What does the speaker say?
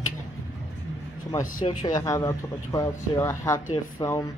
For my surgery I have October 12th, so I have to film.